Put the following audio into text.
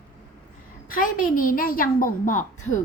ไพ่ใบนี้เนี่ยยังบ่งบอกถึง